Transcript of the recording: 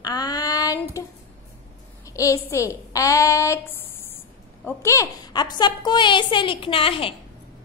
एंट, ए से x. Okay, आप सबको ए से लिखना है।